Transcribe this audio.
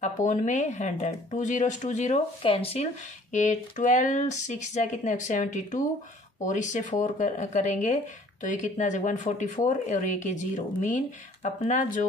Upon में 100, 2 0 2 0 cancel, ये 12 6 जा कितने 72, और इससे 4 करेंगे तो ये कितना 144 और एक 0। मीन अपना जो।